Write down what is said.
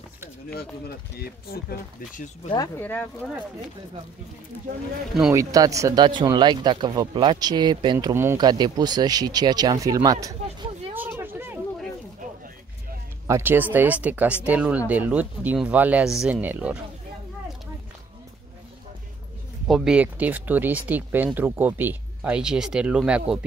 Nu e aglomerat, e super. Deci e super. Da? Era aglomerat. Nu uitați să dați un like dacă vă place pentru munca depusă și ceea ce am filmat. Acesta este castelul de lut din Valea Zânelor. Obiectiv turistic pentru copii. Aici este lumea copiilor.